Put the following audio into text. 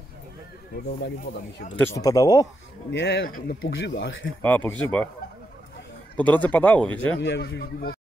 Bo normalnie woda mi się wylewała. Też tu padało? Nie, no po grzybach. A, po grzybach. Po drodze padało, wiecie? Miałem wziąć gumę.